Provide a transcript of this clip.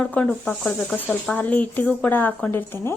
ನೋಡ್ಕೊಂಡು ಉಪ್ಪು ಹಾಕ್ಕೊಳ್ಬೇಕು ಸ್ವಲ್ಪ. ಅಲ್ಲಿ ಹಿಟ್ಟಿಗೂ ಕೂಡ ಹಾಕ್ಕೊಂಡಿರ್ತೀನಿ.